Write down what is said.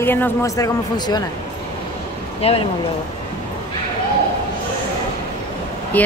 Alguien nos muestre cómo funciona. Ya veremos luego. Y